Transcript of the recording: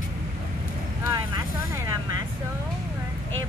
Rồi mã số này là mã số.